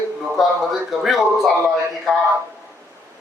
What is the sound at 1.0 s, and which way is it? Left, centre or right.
Speech, centre.